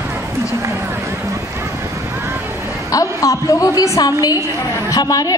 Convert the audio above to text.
अब आप लोगों के सामने हमारे।